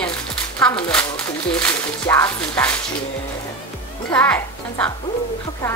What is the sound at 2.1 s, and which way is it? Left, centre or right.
Speech, centre.